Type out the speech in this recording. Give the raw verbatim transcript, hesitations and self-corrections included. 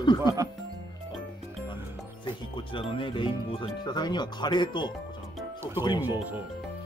あのぜひこちらのね、レインボーさんに来た際にはカレーとこちらのソフトクリームも。そうそうそう。